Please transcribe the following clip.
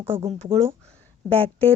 ಗುಂಪುಗಳು.